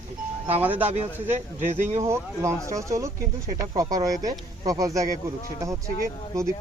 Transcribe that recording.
তো আমাদের দাবি হচ্ছে যে ড্রেজিংও হোক, লঞ্চটাও চলুক, কিন্তু সেটা প্রপার ওয়েতে প্রপার জায়গায় করুক। সেটা হচ্ছে গিয়ে নদী।